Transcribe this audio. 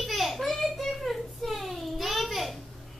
Play a different thing. David.